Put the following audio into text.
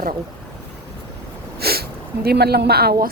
Hindi man lang maawa.